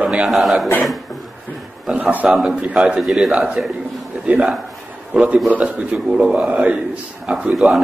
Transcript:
Ning anak-anak kula. Teng Hasan, teng Biha cilik tak ajari. Jadi nah, kula diprotes bojo kula, wae, aku itu aneh.